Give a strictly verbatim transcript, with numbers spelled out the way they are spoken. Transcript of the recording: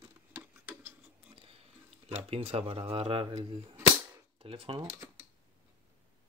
La pinza para agarrar el teléfono.